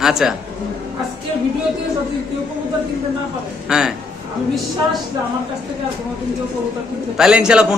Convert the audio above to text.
আচ্ছা, আজকের ভিডিওতে যদি কেউ কবুতর কিনতে না পারে, হ্যাঁ, আমি বিশ্বাস যে আমার কাছ থেকে আর কোনোদিন কেউ কবুতর কিনতে তাহলে ইনশাআল্লাহ।